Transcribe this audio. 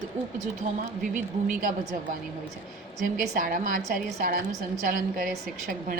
ઉપજૂથોમાં વિવિધ ભૂમિકા ભજવવાની હોય છે. જેમકે શાળામાં આચાર્ય શાળાનું સંચાલન કરે, શિક્ષક.